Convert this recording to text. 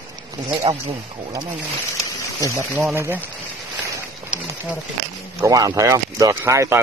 Mình lấy ong rừng khổ lắm anh ơi. Ủa, mật ngon đấy chứ. Các bạn thấy không? Được 2 tầng.